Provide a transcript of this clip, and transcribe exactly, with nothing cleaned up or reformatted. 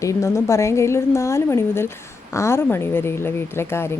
എന്നൊന്നും പറയാൻ കഴിയില്ല. ഒരു നാല് മണി മുതൽ ആറ് മണി വരെയുള്ള വീട്ടിലെ കാര്യങ്ങൾ.